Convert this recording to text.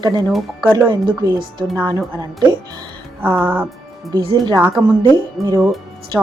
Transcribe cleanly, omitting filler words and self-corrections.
ఇక్కడ నేను కుక్కర్లో ఎందుకు వేస్తున్నాను అని అంటే, విజిల్ రాకముందే మీరు స్టవ్